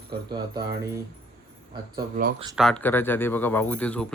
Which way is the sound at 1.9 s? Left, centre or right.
Right.